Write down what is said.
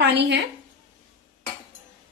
पानी है।